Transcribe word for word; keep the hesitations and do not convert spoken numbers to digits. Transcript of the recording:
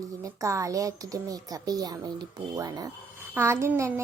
കാളിയാക്കിയിട്ട് makeup ചെയ്യാൻ വേണ്ടി പോവാണ്. ആദ്യം തന്നെ.